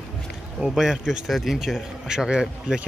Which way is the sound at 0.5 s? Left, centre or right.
Centre.